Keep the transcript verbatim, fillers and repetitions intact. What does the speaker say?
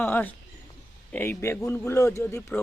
এই বেগুনগুলো যদি।